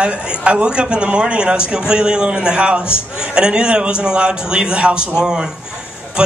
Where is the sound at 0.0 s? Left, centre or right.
Right.